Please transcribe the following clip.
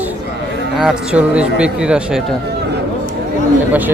48 বিক্রির আশা এটা। এপাশে।